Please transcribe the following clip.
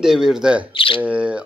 Devirde.